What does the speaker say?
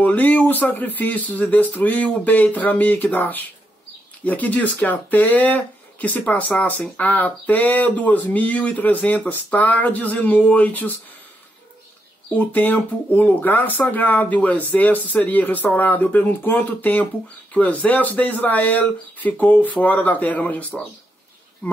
Aboliu os sacrifícios e destruiu o Beit Hamikdash. E aqui diz que até que se passassem até 2.300 tardes e noites, o tempo, o lugar sagrado e o exército seria restaurado. Eu pergunto quanto tempo que o exército de Israel ficou fora da terra majestosa.